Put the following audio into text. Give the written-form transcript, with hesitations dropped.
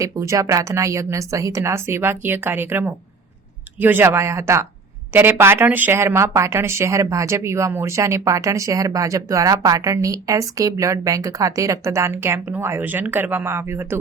પૂજા, પ્રાર્થના, યજ્ઞ સહિતના સેવાકીય કાર્યક્રમો યોજાવાયા હતા. ત્યારે પાટણ શહેરમાં પાટણ શહેર ભાજપ યુવા મોરચા અને પાટણ શહેર ભાજપ દ્વારા પાટણની SK blood bank ખાતે રક્તદાન કેમ્પનું આયોજન કરવામાં આવ્યું હતું.